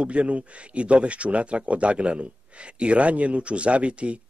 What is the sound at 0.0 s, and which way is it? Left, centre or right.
Speech, right.